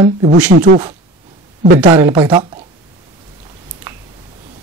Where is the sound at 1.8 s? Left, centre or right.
Centre.